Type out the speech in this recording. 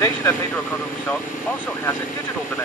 Station of Pedro Calungsod also has a digital dimension.